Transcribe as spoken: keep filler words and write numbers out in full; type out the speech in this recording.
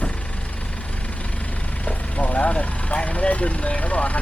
บอกแล้วแต่แบงค์ยังไม่ได้ดึงเลยเขาบอก